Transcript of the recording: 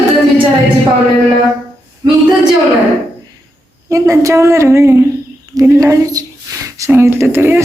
पद्धत विचारायची पाहुण्यांना? मी इथंच जेवणार. इथं जेवणार होय? बिनलाजीची सांगितलं तरी.